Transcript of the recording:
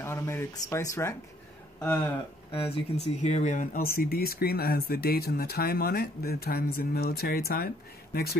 Automatic spice rack. As you can see here, we have an LCD screen that has the date and the time on it. The time is in military time. Next, we